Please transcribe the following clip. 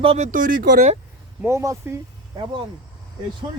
ভাবে তৈরি করে মৌমাছি এবং এই।